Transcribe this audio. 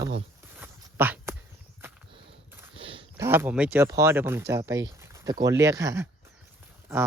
ครับผม ไป ถ้าผมไม่เจอพ่อเดี๋ยวผมจะไปตะโกนเรียกหา